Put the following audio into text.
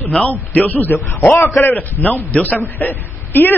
Não, Deus nos deu. Ó, Kleber, não, Deus está. E eles